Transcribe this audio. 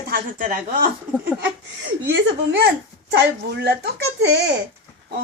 다섯째라고? 위에서 보면 잘 몰라. 똑같아.